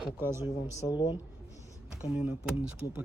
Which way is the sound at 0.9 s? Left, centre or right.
Centre.